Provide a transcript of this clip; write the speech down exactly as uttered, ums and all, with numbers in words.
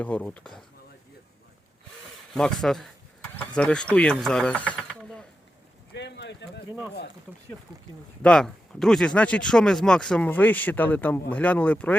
Городка. Макса заарештуємо зараз. тринадцать, потом сетку кинуть. Да. Друзі, значить, що ми з Максом висчитали, там глянули проект.